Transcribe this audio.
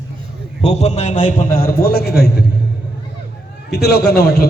हो पण नाही, नाही पण नाही. अरे बोला की काहीतरी. किती लोकांना वाटलं?